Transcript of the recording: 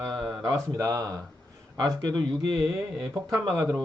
나왔습니다. 아쉽게도 6위 폭탄마가.